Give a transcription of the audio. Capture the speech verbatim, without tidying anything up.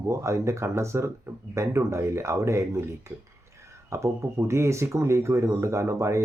അതിന്റെ condenser bend ഉണ്ടായില്ലേ, അവിടെയായിരുന്നു ലീക്ക്. അപ്പോൾ ഇപ്പോൾ പുതിയ എ സിക്കും ലീക്ക് വരുന്നുണ്ട്. കാരണം പഴയ.